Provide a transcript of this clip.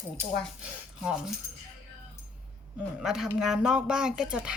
ถูตัว หอม มาทำงานนอกบ้านก็จะ